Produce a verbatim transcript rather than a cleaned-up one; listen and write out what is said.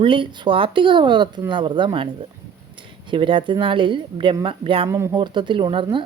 ഉള്ളിൽ സ്വാത്വികത വളർത്തുന്ന വ്രതമാണിത്. ശിവരാത്രി നാളിൽ ബ്രഹ്മ ബ്രാഹ്മമുഹൂർത്തത്തിൽ ഉണർന്ന്.